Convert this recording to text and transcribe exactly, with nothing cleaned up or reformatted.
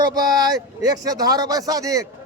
रुपये, एकशे दहा रुपये साधिक.